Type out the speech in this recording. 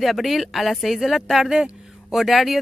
De abril a las 6 de la tarde, horario.